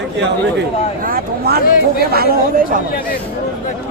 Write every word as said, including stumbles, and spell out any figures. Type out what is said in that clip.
না, তোমার চোখে ভালো হলেই ভালো।